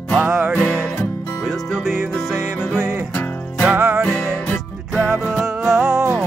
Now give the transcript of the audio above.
Parted, we'll still be the same as we started, just to travel along.